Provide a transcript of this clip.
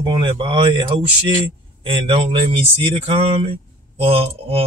On that bald head hoe shit and don't let me see the comment or.